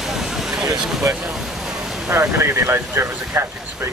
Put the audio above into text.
It's quick. Good evening, ladies and gentlemen. It's the captain speaking.